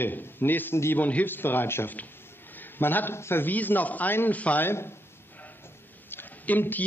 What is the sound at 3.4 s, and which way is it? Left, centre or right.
A man's voice, left.